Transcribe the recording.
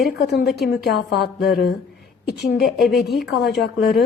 Katındaki mükafatları, içinde ebedi kalacakları.